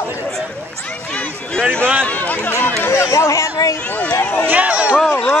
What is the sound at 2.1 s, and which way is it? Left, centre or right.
Run, left.